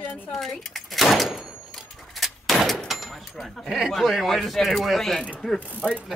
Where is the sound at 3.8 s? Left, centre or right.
Centre.